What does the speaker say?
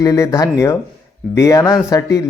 धान्य बियाणांसाठी.